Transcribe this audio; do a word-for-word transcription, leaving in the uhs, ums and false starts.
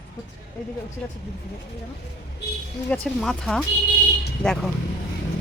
এইদিকে উচ্ছে গাছের দিক থেকে, উচ্ছে গাছের মাথা দেখো।